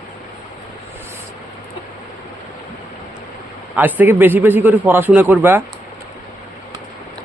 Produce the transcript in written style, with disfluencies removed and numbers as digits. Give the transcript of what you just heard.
আজ থেকে বেশি বেশি করে পড়াশোনা করবা।